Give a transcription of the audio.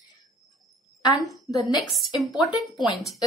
And the next important point